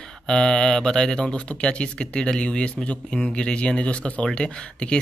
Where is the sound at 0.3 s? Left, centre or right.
Centre.